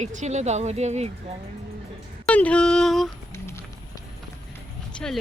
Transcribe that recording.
দেখছিল তখনই আমি। বন্ধু, চলো।